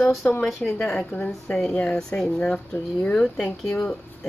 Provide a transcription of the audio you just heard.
So much, Linda. I couldn't say enough to you. Thank you.